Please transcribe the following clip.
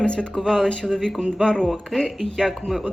Ми святкували з чоловіком 2 роки, і як ми